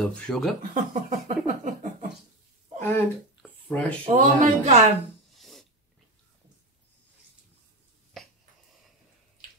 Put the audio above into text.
Of sugar and fresh Oh my lemon. God.